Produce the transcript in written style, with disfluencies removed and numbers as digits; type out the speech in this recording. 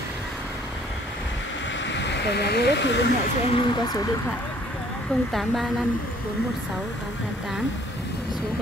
Cả nhà mua đất thì liên hệ cho em Nhung qua số điện thoại 0835 416 888. Số.